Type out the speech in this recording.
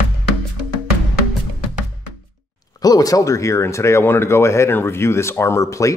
Hello, it's Helder here, and today I wanted to go ahead and review this armor plate.